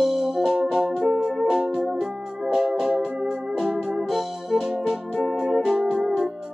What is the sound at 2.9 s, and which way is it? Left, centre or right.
Organ, centre.